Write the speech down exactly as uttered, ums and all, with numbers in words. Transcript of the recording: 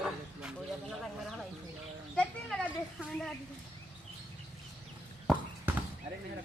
তিন লাগা দে, আমি লাগা।